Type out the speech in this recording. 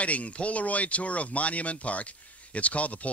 Polaroid tour of Monument Park. It's called the